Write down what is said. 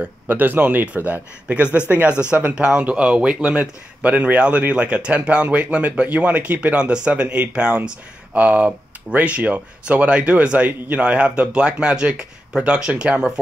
But there's no need for that because this thing has a 7 pound weight limit, but in reality like a 10 pound weight limit, but you want to keep it on the 7-8 pounds ratio. So what I do is I have the Blackmagic production camera.